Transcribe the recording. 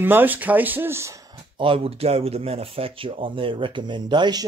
In most cases, I would go with the manufacturer on their recommendation.